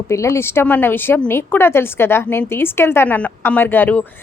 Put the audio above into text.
పిల్లలు ఇష్టం అన్న విషయం నీకు కూడా తెలుసు కదా, నేను తీసుకెళ్తాను అమర్ గారు.